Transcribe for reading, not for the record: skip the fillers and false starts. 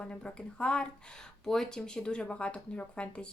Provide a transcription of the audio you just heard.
Broken Heart, потім ще дуже багато книжок фентезі.